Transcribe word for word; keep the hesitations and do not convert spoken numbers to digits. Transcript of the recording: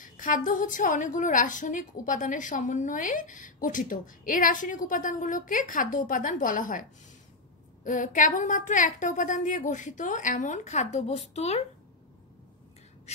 খাদ্য হচ্ছে অনেকগুলো রাসায়নিক উপাদানের সমন্বয়ে গঠিত। এই রাসায়নিক উপাদানগুলোকে খাদ্য উপাদান বলা হয়। কেবলমাত্র একটা উপাদান দিয়ে গঠিত এমন খাদ্যবস্তুর।